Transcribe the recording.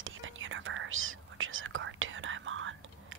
Steven Universe, which is a cartoon I'm on.